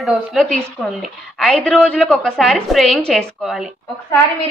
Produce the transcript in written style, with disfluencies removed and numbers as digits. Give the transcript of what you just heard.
డోస్లో తీసుకోండి. 5 రోజులకు ఒకసారి స్ప్రేయింగ్ చేసుకోవాలి. ఒకసారి మీరు